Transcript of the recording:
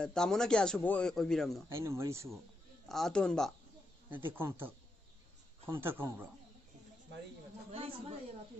ꯇꯥꯃꯣꯅ ꯀꯌꯥ ꯁꯨꯕ ꯑꯣꯏꯕꯤꯔꯕꯅꯣ? ꯑꯩꯅ ꯃꯔꯤꯁꯨꯕ꯫ ꯑꯇꯣꯟꯕ? ꯅꯠꯇꯦ, ꯈꯣꯝꯊꯛ꯫ ꯈꯣꯝꯊꯛ ꯈꯪꯕ꯭ꯔꯣ?